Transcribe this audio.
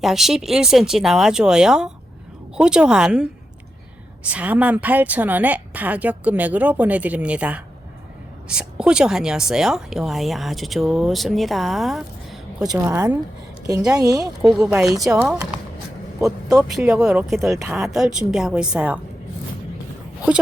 약 11cm 나와주어요. 호조환 48,000원에 가격 금액으로 보내드립니다. 호조환이었어요. 이 아이 아주 좋습니다. 호조환 굉장히 고급 아이죠. 꽃도 피려고 이렇게들 다들 준비하고 있어요.